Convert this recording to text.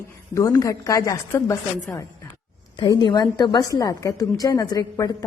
दोन घटका जास्तच बसांचा वाटता. थंय निवांत बसलात काय तुमच्या नजरेक पडता.